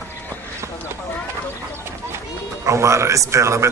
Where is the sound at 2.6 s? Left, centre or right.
Right.